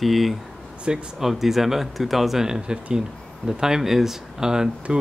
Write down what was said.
The 6th of December 2015. The time is 2.